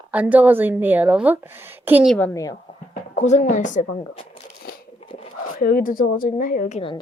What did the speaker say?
안 적어져 있네요, 여러분. 괜히 봤네요. 고생만 했어요, 방금. 여기도 적어져 있나? 여긴 안.